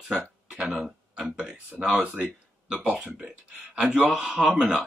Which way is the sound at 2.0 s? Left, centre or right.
Right.